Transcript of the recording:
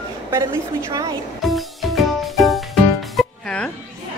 But at least we tried. Huh?